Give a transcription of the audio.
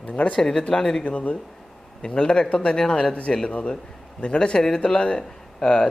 നിങ്ങളുടെ ശരീരത്തിലാണ് ഇരിക്കുന്നത്, നിങ്ങളുടെ രക്തം തന്നെയാണ് അതിനകത്ത് ചെല്ലുന്നത്. നിങ്ങളുടെ ശരീരത്തിലുള്ള